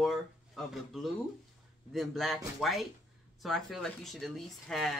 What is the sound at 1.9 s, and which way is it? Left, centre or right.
Speech, centre.